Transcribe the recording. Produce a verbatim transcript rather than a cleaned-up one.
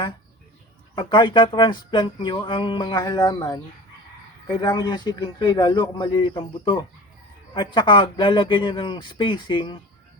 Pagka itatransplant nyo ang mga halaman, kailangan nyo ng seedling tray, lalo kung maliliit ang buto. At saka lalagyan nyo ng spacing.